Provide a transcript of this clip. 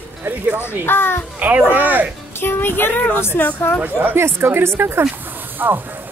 How do you get on these? All right. Can we get a little snow cone? Yes, go get a snow cone. Oh.